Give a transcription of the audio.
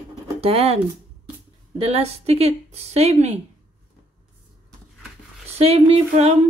10. The last ticket, save me. Save me from